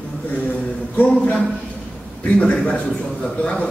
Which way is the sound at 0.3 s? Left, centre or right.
Left.